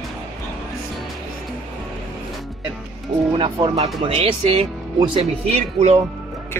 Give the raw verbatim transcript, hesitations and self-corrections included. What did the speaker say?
Una forma como de S, un semicírculo.